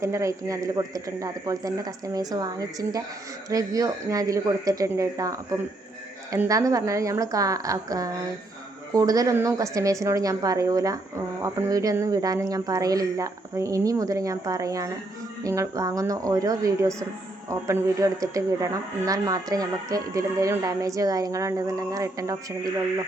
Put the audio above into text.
Rating അതിൽ കൊടുത്തിട്ടുണ്ട്. അതുപോലെ തന്നെ കസ്റ്റമേഴ്സ് വാങ്ങിച്ചിന്റെ റിവ്യൂ ഞാൻ ഇതിൽ കൊടുത്തിട്ടുണ്ട് കേട്ടോ. അപ്പം എന്താന്ന് പറഞ്ഞാൽ നമ്മൾ കൂടുതലൊന്നും കസ്റ്റമേഴ്സിനോട് ഞാൻ പറയൂല, ഓപ്പൺ വീഡിയോ ഒന്നും വിടാനും ഞാൻ പറയലില്ല. അപ്പോൾ ഇനി മുതൽ ഞാൻ പറയാണ്, നിങ്ങൾ വാങ്ങുന്ന ഓരോ വീഡിയോസും ഓപ്പൺ വീഡിയോ എടുത്തിട്ട് വിടണം. എന്നാൽ മാത്രമേ നമുക്ക് ഇതിലെന്തെങ്കിലും ഡാമേജോ കാര്യങ്ങളോ ഉണ്ടെന്നുണ്ടെങ്കിൽ റിട്ടേൺ ഓപ്ഷൻ ഇതിലുള്ളൂ.